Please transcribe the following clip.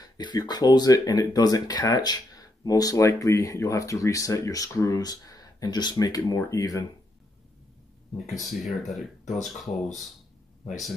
If you close it and it doesn't catch, most likely you'll have to reset your screws and just make it more even. You can see here that it does close nice and